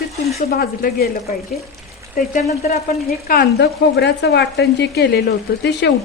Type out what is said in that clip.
तुमचं भाजलं गेलं पाहिजे. त्याच्यानंतर आपण हे कांदा खोबऱ्याचं वाटण जे केलेलं होतं ते शेवटी.